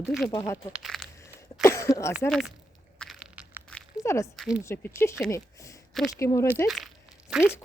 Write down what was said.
Дуже багато. А зараз він вже підчищений, трошки морозець, слизько.